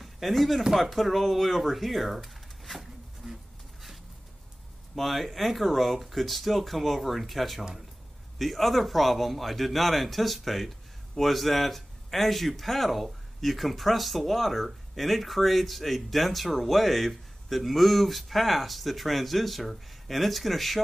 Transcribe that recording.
And even if I put it all the way over here, my anchor rope could still come over and catch on it. The other problem I did not anticipate was that as you paddle, you compress the water and it creates a denser wave that moves past the transducer, and it's going to show